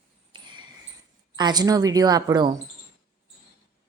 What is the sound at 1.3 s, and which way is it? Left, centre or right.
A woman's voice, centre.